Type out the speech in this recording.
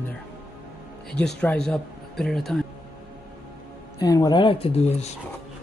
There. It just dries up a bit at a time. And what I like to do is